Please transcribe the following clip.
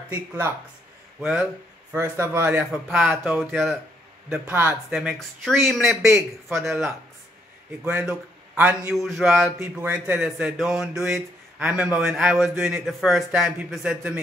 Thick locks. Well, first of all, you have to part out the parts them extremely big for the locks. It's going to look unusual. People going to tell you, say, don't do it. I remember when I was doing it the first time, people said to me,